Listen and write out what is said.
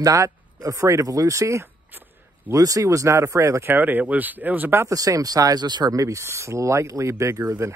Not afraid of Lucy. Lucy was not afraid of the coyote. It was about the same size as her, maybe slightly bigger than